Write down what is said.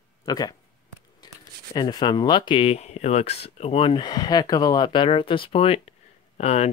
Okay. And if I'm lucky, it looks one heck of a lot better at this point.